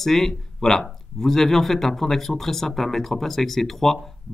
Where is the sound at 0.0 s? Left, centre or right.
Centre.